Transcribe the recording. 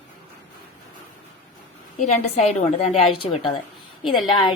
ഈ രണ്ട് സൈഡും ഉണ്ട്, രണ്ട് അഴിച്ചു വിട്ടത്. ഇതെല്ലാം.